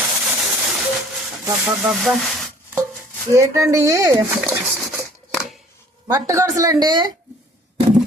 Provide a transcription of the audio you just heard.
అబ్బబ్బబ్బబ్బా, ఏంటండి ఇవి? మట్టి గొడుసులండి.